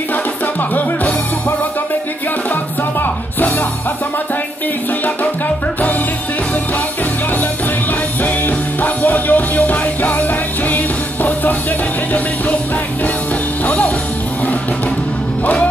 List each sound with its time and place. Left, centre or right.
0.1 s music: left
3.0 s music: left
8.2 s music: left
13.7 s music: left